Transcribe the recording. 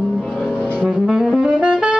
(no speech)